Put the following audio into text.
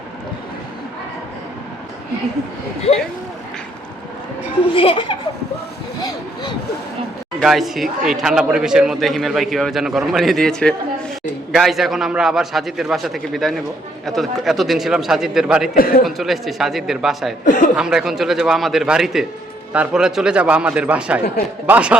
Guys, এই ঠান্ডা পরিবেশের মধ্যে হিমেল ভাই কিভাবে যেন গরম বানিয়ে দিয়েছে। গাইস, এখন আমরা আবার সাজিদদের বাসা থেকে বিদায় নেব। এতদিন ছিলাম সাজিদদের বাড়িতে, এখন চলে এসেছি সাজিদদের বাসায়। আমরা এখন চলে যাব আমাদের বাড়িতে, তারপরে চলে যাব আমাদের বাসায়। বাসা।